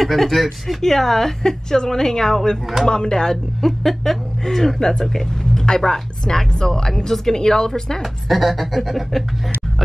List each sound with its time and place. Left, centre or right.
0.0 s a woman's voice: centre
4.7 s speech: centre
8.0 s speech: centre